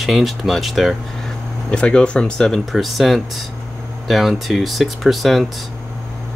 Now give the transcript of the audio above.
Changed much there. If I go from 7% down to 6%,